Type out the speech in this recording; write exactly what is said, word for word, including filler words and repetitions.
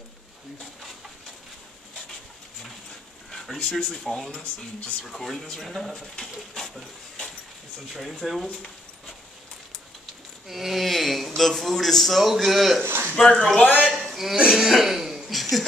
Are you seriously following us and just recording this right now? Some training tables? Mmm, the food is so good. Burger what? Mm.